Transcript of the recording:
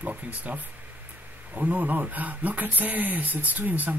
Blocking stuff. Oh no, no, look at this! It's doing some.